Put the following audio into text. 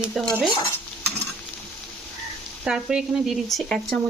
দিতে হবে। তারপরে এখানে দিয়ে দিচ্ছি 1 চামচ।